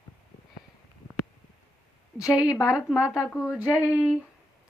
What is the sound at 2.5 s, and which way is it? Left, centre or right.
Speech, left.